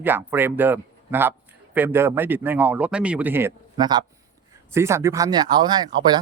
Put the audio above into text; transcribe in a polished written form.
อย่างเฟรมเดิมนะครับเฟรมเดิมไม่บิดไม่งอรถไม่มีอุบัติเหตุนะครับ สีสันผิวพรรณเนี่ยเอาง่ายเอาไปร้าน